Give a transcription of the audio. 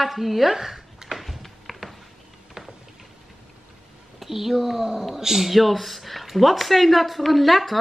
Hier? Jos. Jos. Wat zijn dat voor een letters?